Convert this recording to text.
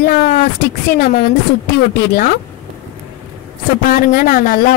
எல்லா ஸ்டிக்ஸையும் நம்ம வந்து சுற்றி ஒட்டிடலாம். ஸோ பாருங்கள், நான் நல்லா